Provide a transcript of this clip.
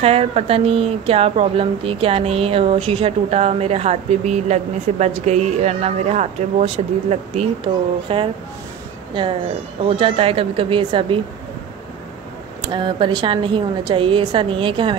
खैर पता नहीं क्या प्रॉब्लम थी क्या नहीं, वो शीशा टूटा, मेरे हाथ पे भी लगने से बच गई, वरना मेरे हाथ पे बहुत शदीद लगती। तो खैर हो जाता है कभी कभी ऐसा भी, परेशान नहीं होना चाहिए। ऐसा नहीं है कि हमें।